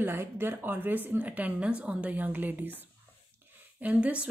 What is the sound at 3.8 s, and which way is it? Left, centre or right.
Speech, centre.